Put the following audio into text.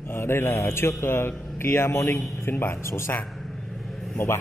Đây là chiếc Kia Morning phiên bản số sàn màu bạc.